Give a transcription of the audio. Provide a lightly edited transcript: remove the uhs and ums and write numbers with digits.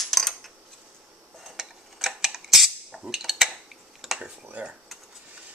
Oop, careful there.